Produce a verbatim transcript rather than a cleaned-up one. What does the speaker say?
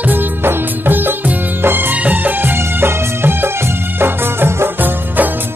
(no speech)